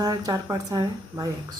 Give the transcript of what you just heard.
4% by x।